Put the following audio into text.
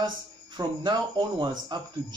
From now onwards up to